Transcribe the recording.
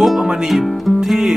ปุ๊บเอามาหนีบที่